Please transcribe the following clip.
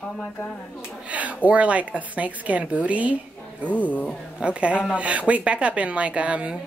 Oh my gosh. Or like a snakeskin bootie. Ooh, okay. Wait, back up and like,